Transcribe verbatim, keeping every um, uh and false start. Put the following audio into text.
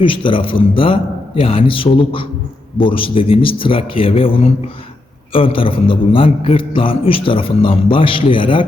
Üst tarafında, yani soluk borusu dediğimiz trakea ve onun ön tarafında bulunan gırtlağın üst tarafından başlayarak.